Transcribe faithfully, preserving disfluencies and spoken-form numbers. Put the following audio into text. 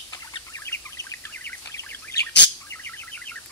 (no speech)